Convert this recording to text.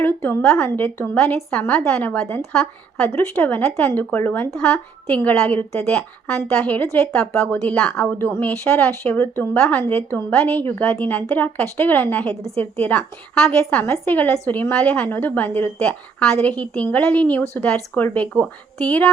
ತುಂಬ ಅಂದರೆ ತುಂಬಾ ಸಮಾಧಾನವಾದಂತಹ ಅದೃಷ್ಟವನ್ನು ತಂದುಕೊಳ್ಳುವಂತಹ ತಿಂಗಳಾಗಿರುತ್ತದೆ ಅಂತ ಹೇಳಿದ್ರೆ ತಪ್ಪಾಗೋದಿಲ್ಲ. ಹೌದು, ಮೇಷರಾಶಿಯವರು ತುಂಬ ಅಂದರೆ ತುಂಬಾ ಯುಗಾದಿ ನಂತರ ಕಷ್ಟಗಳನ್ನು ಎದುರಿಸಿರ್ತೀರ, ಹಾಗೆ ಸಮಸ್ಯೆಗಳ ಸುರಿಮಾಲೆ ಅನ್ನೋದು ಬಂದಿರುತ್ತೆ. ಆದರೆ ಈ ತಿಂಗಳಲ್ಲಿ ನೀವು ಸುಧಾರಿಸ್ಕೊಳ್ಬೇಕು. ತೀರಾ.